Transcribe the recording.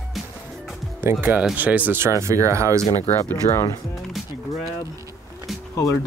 I think Chase is trying to figure out how he's gonna grab the drone. I grab, pull her.